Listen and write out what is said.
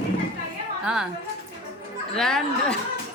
Run.